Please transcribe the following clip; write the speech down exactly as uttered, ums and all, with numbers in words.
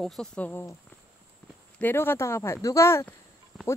없었어. 내려가다가 봐. 누가.